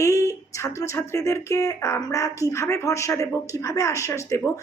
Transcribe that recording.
এই ছাত্রছাত্রীদেরকে আমরা কিভাবে ভরসা দেব, কিভাবে আশ্বাস দেব?